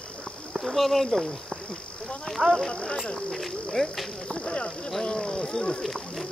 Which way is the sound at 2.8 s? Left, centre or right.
Centre.